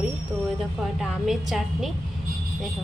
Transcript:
তো দেখো একটা আমের চাটনি, দেখো।